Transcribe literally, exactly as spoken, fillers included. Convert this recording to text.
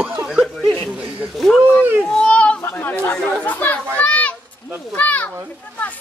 When I go in there, easy to